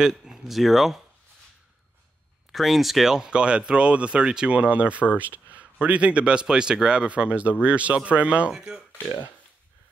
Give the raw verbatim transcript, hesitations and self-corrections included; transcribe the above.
Hit zero. Crane scale. Go ahead, throw the thirty-two one on there first. Where do you think the best place to grab it from is? The rear subframe mount? Yeah.